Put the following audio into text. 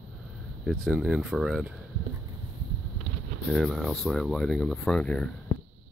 It's in infrared. And I also have lighting on the front here.